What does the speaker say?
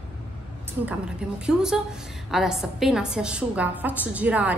In camera abbiamo chiuso, adesso appena si asciuga faccio girare.